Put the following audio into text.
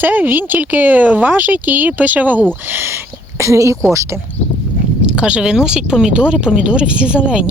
Він тільки важить і пише вагу і кошти. Каже, виносять помідори, помідори всі зелені.